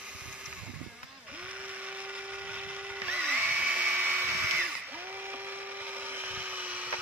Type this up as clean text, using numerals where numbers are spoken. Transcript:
(no speech)